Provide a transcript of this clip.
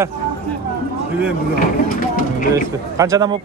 Билбейм, билбейм. Билбейсизби? Канчадан болуп?